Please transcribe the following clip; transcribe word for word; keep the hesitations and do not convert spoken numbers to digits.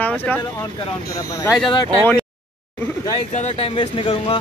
नाम है इसका? चलो ऑन कर ऑन कर। गाइस ज़्यादा टाइम गाइस ज़्यादा टाइम वेस्ट नहीं करूंगा।